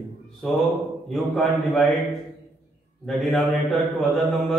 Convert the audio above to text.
So you can divide the denominator to other number.